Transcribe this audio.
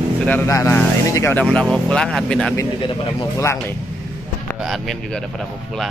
Sudah reda. Nah, ini juga udah mau pulang, admin-admin juga udah pada mau pulang nih. Admin juga udah pada mau pulang.